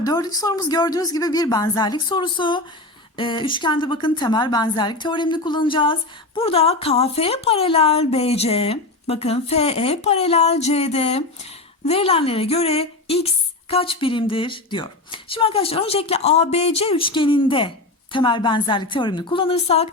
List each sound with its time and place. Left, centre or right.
0.0 s a woman's voice: centre